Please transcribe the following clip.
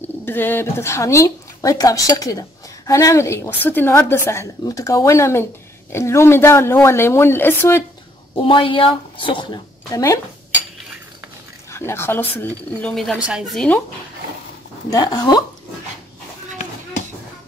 بتطحنيه ويطلع بالشكل ده. هنعمل إيه؟ وصفتي النهارده سهلة، متكونه من اللومي ده اللي هو الليمون الأسود ومية سخنة. تمام، إحنا خلاص اللومي ده مش عايزينه، ده اهو.